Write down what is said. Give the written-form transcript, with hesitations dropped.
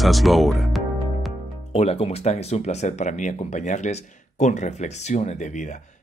Hazlo ahora. Hola, ¿cómo están? Es un placer para mí acompañarles con Reflexiones de Vida.